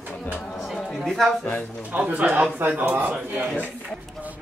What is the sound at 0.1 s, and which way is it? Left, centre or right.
Chatter, centre.